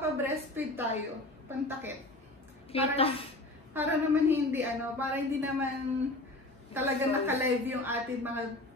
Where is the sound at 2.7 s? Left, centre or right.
Centre.